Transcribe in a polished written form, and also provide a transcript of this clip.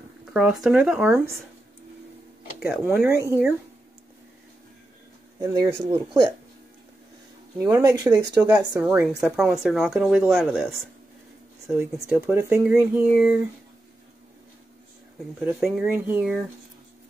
Crossed under the arms. Got one right here. And there's a little clip. And you want to make sure they've still got some room, because I promise they're not going to wiggle out of this. So we can still put a finger in here. We can put a finger in here.